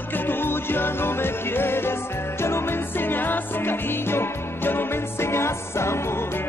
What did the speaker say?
Que tú ya no me quieres, ya no me enseñas cariño, ya no me enseñas amor.